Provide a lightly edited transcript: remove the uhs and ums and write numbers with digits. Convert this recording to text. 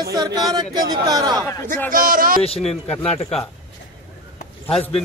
ಸರ್ಕಾರಕ್ಕೆ ಧಿಕ್ಕಾರ. Situation in Karnataka has been.